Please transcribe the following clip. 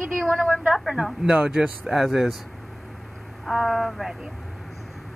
Do you want it warmed up or no? No, just as is. Alrighty.